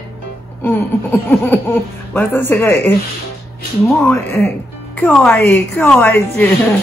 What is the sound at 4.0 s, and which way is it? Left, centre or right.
A woman's voice, centre.